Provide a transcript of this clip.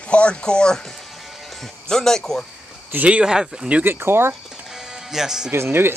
Hardcore. No nightcore. Do you have nougat core? Yes. Because nougat